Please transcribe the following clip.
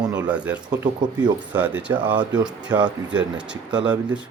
Monolazer. Fotokopi yok sadece. A4 kağıt üzerine çıktı alabilir.